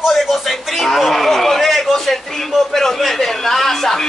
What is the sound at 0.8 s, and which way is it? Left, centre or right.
A man's voice, centre.